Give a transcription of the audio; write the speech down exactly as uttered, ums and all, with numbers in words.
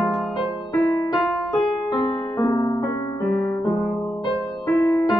(no speech)